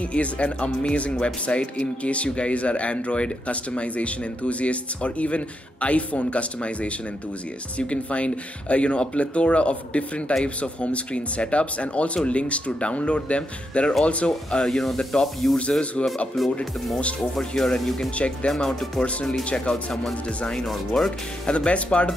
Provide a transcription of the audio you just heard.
Is an amazing website in case you guys are Android customization enthusiasts or even iPhone customization enthusiasts. You can find a plethora of different types of home screen setups and also links to download them. There are also the top users who have uploaded the most over here, and you can check them out to personally check out someone's design or work. And the best part